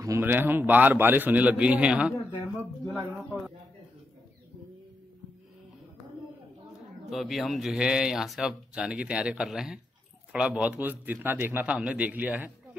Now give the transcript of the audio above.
घूम रहे हैं हम, बाहर बारिश होने लग गई है यहाँ। तो अभी हम जो है यहाँ से अब जाने की तैयारी कर रहे हैं। थोड़ा बहुत कुछ जितना देखना था हमने देख लिया है।